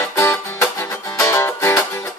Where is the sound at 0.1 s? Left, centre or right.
Left.